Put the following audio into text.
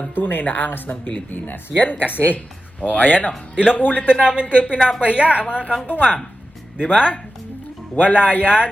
Tunay na angas ng Pilipinas. Yan kasi. O, ayan o. Ilang ulit na namin kayo pinapahiya, mga kangkong ah. Di ba? Wala yan.